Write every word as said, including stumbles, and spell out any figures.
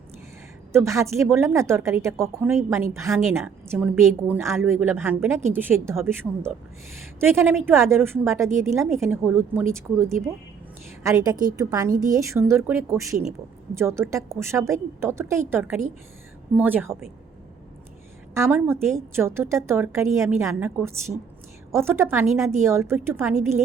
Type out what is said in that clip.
তো ভাজলে বললাম না তরকারিটা কখনোই মানে ভাঙে না, যেমন বেগুন আলু এগুলো ভাঙবে না, কিন্তু সেদ্ধ হবে সুন্দর। তো এখানে আমি একটু আদা রসুন বাটা দিয়ে দিলাম, এখানে হলুদ মরিচ গুঁড়ো দিব, আর এটাকে একটু পানি দিয়ে সুন্দর করে কষিয়ে নেব। যতটা কষাবেন ততটাই তরকারি মজা হবে। আমার মতে যতটা তরকারি আমি রান্না করছি অতটা পানি না দিয়ে অল্প একটু পানি দিলে।